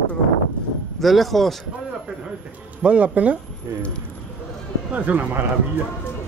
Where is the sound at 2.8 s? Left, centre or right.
Right.